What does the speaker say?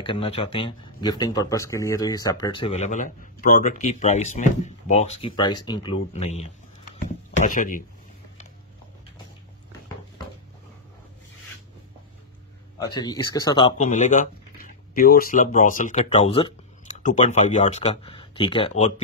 करना चाहते हैं गिफ्टिंग पर्पस के लिए तो ये सेपरेट से अवेलेबल है। प्रोडक्ट की प्राइस में बॉक्स की प्राइस इंक्लूड नहीं है। अच्छा जी, इसके साथ आपको मिलेगा प्योर स्लब ब्रॉसल का ट्राउजर 2.5 यार्ड्स का, ठीक है, और।